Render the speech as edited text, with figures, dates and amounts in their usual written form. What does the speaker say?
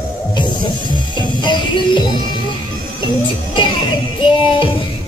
특별하게.